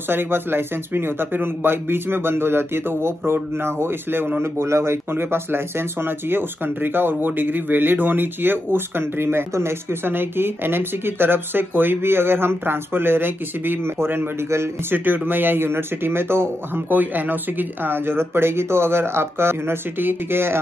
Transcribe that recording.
सारे के पास लाइसेंस भी नहीं होता, फिर उन बीच में बंद हो जाती है, तो वो फ्रॉड ना हो इसलिए उन्होंने बोला भाई उनके पास लाइसेंस होना चाहिए उस कंट्री का और वो डिग्री वैलिड होनी चाहिए उस कंट्री में। तो नेक्स्ट क्वेश्चन है कि एनएमसी की तरफ से कोई भी अगर हम ट्रांसफर ले रहे हैं किसी भी foreign medical institute में या यूनिवर्सिटी में, तो हमको एनओसी की जरूरत पड़ेगी। तो अगर आपका यूनिवर्सिटी के